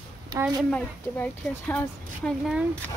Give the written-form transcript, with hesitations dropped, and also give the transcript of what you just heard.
I'm in my director's house right now.